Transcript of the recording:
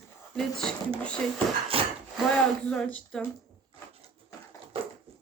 LED ışık gibi bir şey. Bayağı güzel cidden.